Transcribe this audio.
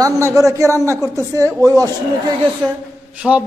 রান্নাঘরে কে রান্না করতেছে, ওই ওয়াশরুমে কে গেছে, সব।